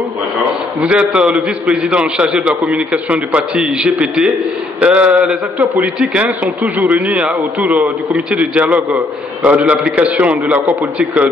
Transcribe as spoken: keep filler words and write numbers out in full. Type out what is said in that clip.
Bonjour. Vous êtes le vice-président chargé de la communication du parti G P T. Euh, les acteurs politiques hein, sont toujours réunis autour du comité de dialogue euh, de l'application de l'accord politique.